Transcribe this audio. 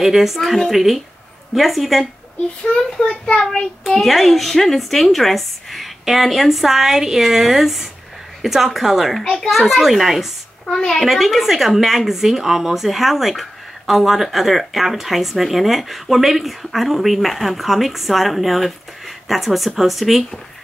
It is kind of 3D. Yes, Ethan? You shouldn't put that right there. Yeah, you shouldn't. It's dangerous. And inside is, it's all color. So it's really nice. Mommy, and I think it's like a magazine almost. It has like a lot of other advertisement in it. Or maybe, I don't read comics, so I don't know if that's what it's supposed to be.